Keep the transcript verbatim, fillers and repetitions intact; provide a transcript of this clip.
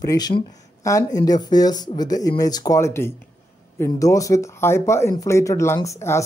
And interferes with the image quality. In those with hyperinflated lungs as